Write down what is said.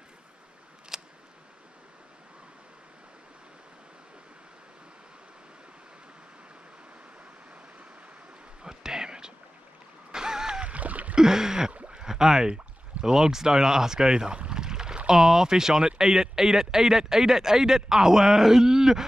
Oh, damn it. Hey, the logs don't ask either. Oh, fish on it. Eat it, eat it, eat it, eat it, eat it. Owen!